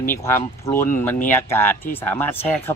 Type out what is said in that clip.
มีความพรุนมันมีอากาศที่สามารถแทรกเข้า